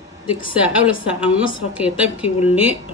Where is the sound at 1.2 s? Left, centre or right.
Centre.